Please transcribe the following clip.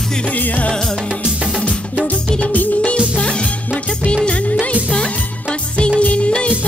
තිරියාවි. ලොව පිරිමින්නේ උපා මට පෙන්වන්න එපා, පස්සෙන් එන්න එපා.